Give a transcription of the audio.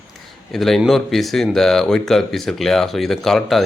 இதில் இன்னொரு பீஸு, இந்த white colour piece இருக்கு இல்லையா, ஸோ இதை கரெக்டாக.